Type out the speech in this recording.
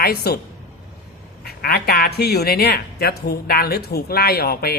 ายสุด อากาศที่อยู่ในเนี้ยจะถูกดันหรือถูกไล่ออกไป